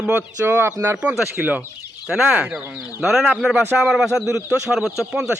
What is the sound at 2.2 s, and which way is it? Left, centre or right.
Speech, centre.